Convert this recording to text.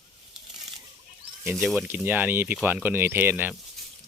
เห็นเจ้าอ้วนกินหญ้านี้พี่ควานก็เหนื่อยเทนนะครับ